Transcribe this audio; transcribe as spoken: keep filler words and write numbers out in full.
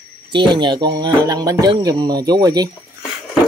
Chí nhờ con lăn bánh trứng giùm chú coi chứ.